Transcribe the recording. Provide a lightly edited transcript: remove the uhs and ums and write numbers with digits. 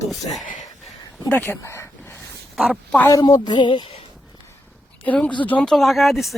তুলছে। দেখেন তার পায়ের মধ্যে এরকম কিছু যন্ত্র লাগায় দিছে।